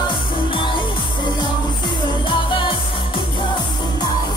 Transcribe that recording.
Tonight belongs to lovers. Because the night.